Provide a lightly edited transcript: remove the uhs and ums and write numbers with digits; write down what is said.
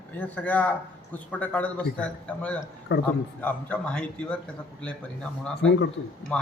हे सगळ्या घुसपट काढत बसत आहेत, त्यामुळे करतो मी. आमच्या माहितीवर त्याचा कुठलाही परिणाम होणार नाही. फोन करतो.